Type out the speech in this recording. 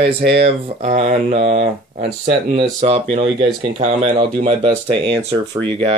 Guys have on setting this up, you know, you guys can comment. I'll do my best to answer for you guys.